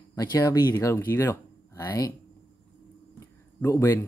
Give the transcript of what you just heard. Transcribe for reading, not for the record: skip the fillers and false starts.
Mà chiết áp thì các đồng chí biết rồi. Đấy. Độ bền.